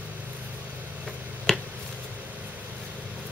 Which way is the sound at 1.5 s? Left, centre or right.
Centre.